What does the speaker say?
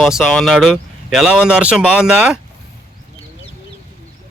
వస్తా ఉన్నాడు. ఎలా ఉంది వర్షం? బాగుందా?